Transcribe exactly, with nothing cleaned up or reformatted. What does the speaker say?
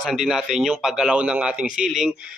Din natin yung paggalaw ng ating ceiling.